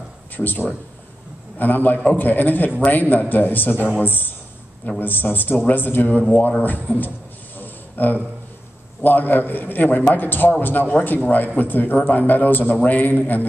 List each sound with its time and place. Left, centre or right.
0.4 s a man's voice: left
1.6 s a man's voice: left
7.5 s a sound: left
9.0 s a man's voice: left